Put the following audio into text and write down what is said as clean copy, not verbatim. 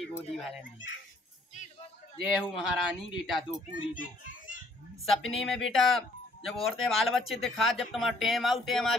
गोदी भरन दी। जय हो महारानी, बेटा दो, पूरी दो। सपने में बेटा जब औरतें बाल बच्चे दिखा, जब तुम्हारा टाइम आओ, टाइम।